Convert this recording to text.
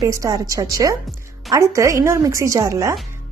பேஸ்ட்டாக அரைச்சாச்சு. அடுத்து இன்னொரு மிக்சி ஜாரில்